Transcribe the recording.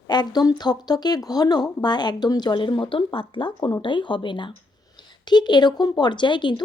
একদম থকথকে ঘন বা একদম জলের মতন পাতলা কোনোটাই হবে না। ঠিক এরকম পর্যায়ে কিন্তু।